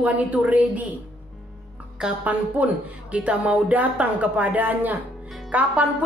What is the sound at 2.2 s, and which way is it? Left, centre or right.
A woman's voice, right.